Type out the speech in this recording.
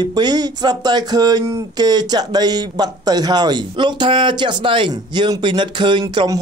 2ស្រាប់តែឃើញគេចាក់ដីបាត់ទៅហើយ។ លោកថាជាក់ស្ដែងយើងពិនិត្យឃើញក្រុម